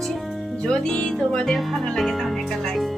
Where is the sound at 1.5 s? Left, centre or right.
Centre.